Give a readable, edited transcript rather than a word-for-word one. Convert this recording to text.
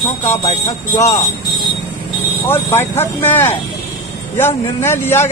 का बैठक हुआ और बैठक में यह निर्णय लिया।